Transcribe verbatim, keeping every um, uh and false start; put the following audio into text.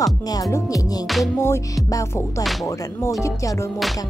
Ngọt ngào lướt nhẹ nhàng trên môi, bao phủ toàn bộ rãnh môi giúp cho đôi môi căng.